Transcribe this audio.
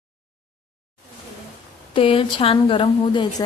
तेल छान गरम होऊ द्यायचं.